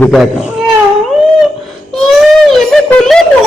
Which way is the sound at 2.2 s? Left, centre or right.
Centre.